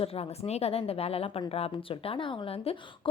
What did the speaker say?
சொல்கிறாங்க, ஸ்னேகா தான் இந்த வேலைலாம் பண்ணுறா அப்படின்னு சொல்லிட்டு. ஆனால் அவங்கள வந்து